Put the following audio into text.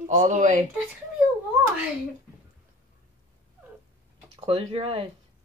All the way. That's going to be a lot. Close your eyes.